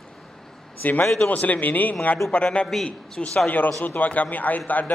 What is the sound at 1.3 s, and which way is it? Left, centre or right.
A man's voice, left.